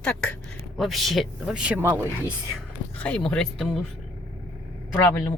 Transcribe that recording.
Так, вообще, вообще мало їсть. Хай йому грець тому правильному.